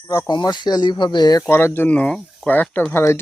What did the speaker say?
আমরা কমার্শিয়ালিভাবে করার জন্য কয়েকটা ভ্যারাইটি।